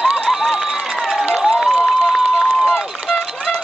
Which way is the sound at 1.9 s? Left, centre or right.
Centre.